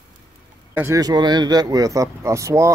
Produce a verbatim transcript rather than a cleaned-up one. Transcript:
Here's what I ended up with. I, I swapped.